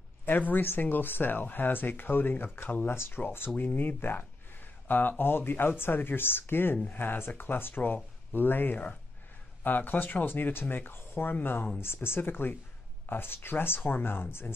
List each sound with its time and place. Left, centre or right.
0.2 s speech: left